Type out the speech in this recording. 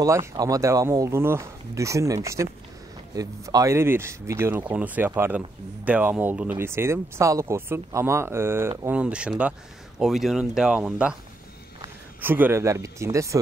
Kolay ama devamı olduğunu düşünmemiştim. Ayrı bir videonun konusu yapardım devamı olduğunu bilseydim. Sağlık olsun ama onun dışında o videonun devamında şu görevler bittiğinde.